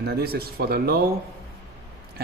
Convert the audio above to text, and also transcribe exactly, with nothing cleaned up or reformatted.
And this is for the low.